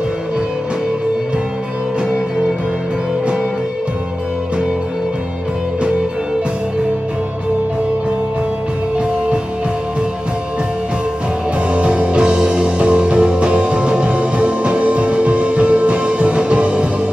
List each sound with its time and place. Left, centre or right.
2.0 s music: centre
11.7 s music: right